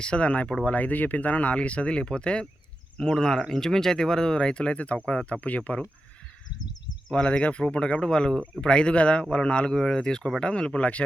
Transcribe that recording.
ఇస్తుంది అన్న. ఇప్పుడు వాళ్ళు 5 చెప్పిన తన 4 ఇస్తుంది, లేకపోతే 3.5 ఇంచుమించు అయితే ఎవరు రైతులు అయితే తప్పు చెప్పారు. వాళ్ళ దగ్గర ప్రూఫ్ ఉంటుంది కాబట్టి వాళ్ళు ఇప్పుడు 5 కదా, వాళ్ళు 4 తీసుకోబెట్ట మళ్ళీ ఇప్పుడు 1,00,000.